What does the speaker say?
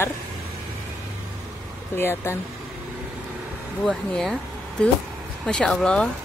Kelihatan buahnya tuh, Masya Allah.